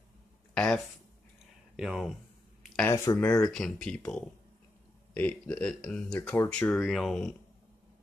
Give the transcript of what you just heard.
Af-American people. And their culture, you know,